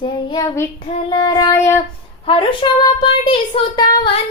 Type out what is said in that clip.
Jaya Vithalaraya. ಹರುಷವ ಪಡಿಸುತ್ತವ.